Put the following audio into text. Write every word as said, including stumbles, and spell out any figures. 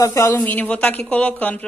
Papel alumínio, vou tá aqui colocando pra